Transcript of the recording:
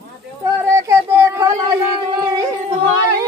तोरे के देखल ही दुली।